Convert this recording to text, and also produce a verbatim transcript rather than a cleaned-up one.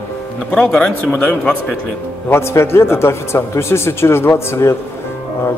На Пурал гарантию мы даем двадцать пять лет. двадцать пять лет да. Это официально. То есть если через двадцать лет